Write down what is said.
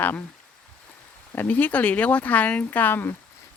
แบบนี้ที่เกาหลีเรียกว่าทานกรรม